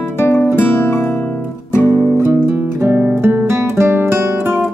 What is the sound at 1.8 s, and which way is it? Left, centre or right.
Music, right.